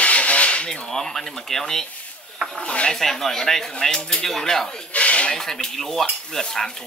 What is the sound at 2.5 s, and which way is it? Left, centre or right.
Speech, left.